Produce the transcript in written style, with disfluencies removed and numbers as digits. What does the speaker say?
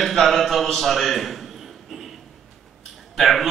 कर रहा था वो सारे टैबलो।